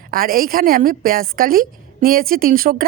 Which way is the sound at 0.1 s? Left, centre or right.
Right.